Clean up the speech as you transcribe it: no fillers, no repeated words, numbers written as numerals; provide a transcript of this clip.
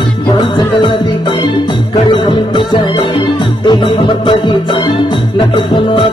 वन जंगल नदी करे हमें पूजा, एही हमर पहिचान न के कोनो।